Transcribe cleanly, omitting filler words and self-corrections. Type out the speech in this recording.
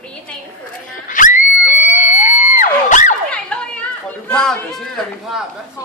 Read ในหนังสือเลยนะ ใหญ่เลยอะ ขอดูภาพหน่อยสิเรามีภาพไหม